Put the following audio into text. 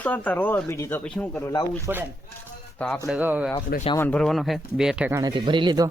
તો રોવા બીડી તો પછી શું કરવું, લાવવું જ પડે ને. તો આપણે તો હવે આપણે સામાન ભરવાનો છે, બે ઠેકાણેથી ભરી લીધો.